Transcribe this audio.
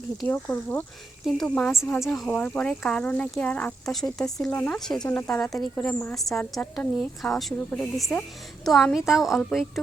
Video করব, কিন্তু মাছ ভাজা হওয়ার পরে কারো নাকি আর আত্মা সইতেছিল না, সেজন্য তাড়াতাড়ি করে মাছ চার চারটা নিয়ে খাওয়া শুরু করে দিছে। তো আমি তাও অল্প একটু।